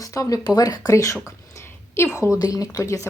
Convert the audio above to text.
Ставлю поверх кришок. І в холодильник тоді це.